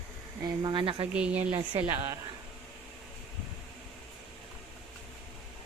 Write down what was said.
Ayan, mga nakaganyan lang sila. Ah.